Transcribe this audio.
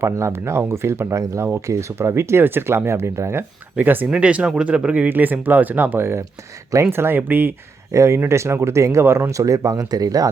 பண்ணலாம் அப்படின்னா அவங்க ஃபீல் பண்ணுறாங்க, இதெல்லாம் ஓகே சூப்பராக வீட்லேயே வச்சிருக்கலாமே அப்படின்றாங்க. Because இன்விடேஷன்லாம் கொடுத்துட்ட பிறகு வீட்லேயே சிம்பிளாக வச்சுன்னா அப்போ கிளைண்ட்ஸ் எல்லாம் எப்படி இன்விடேஷன்லாம் கொடுத்து எங்கே வரணும்னு சொல்லியிருப்பாங்கன்னு தெரியல.